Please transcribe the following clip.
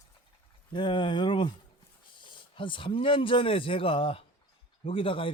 예, 여러분. 한 3년 전에 제가 여기다가